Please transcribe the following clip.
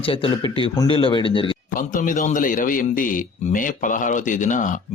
చేతులు పెట్టి హుండీలో వేయడం జరిగింది. 1928 మే 16వ తేదీన.